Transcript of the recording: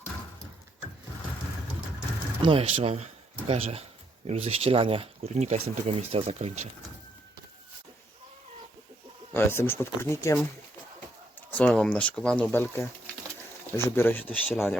No jeszcze wam pokażę już ze ścielania kurnika, jestem tego miejsca zakończę. No jestem już pod kurnikiem. Słomę mam naszykowaną belkę, także biorę się do ścielania.